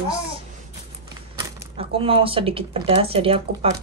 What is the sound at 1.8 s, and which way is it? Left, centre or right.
Speech, centre.